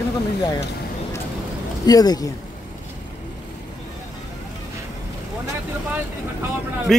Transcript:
को मिल जाएगा। ये देखिए।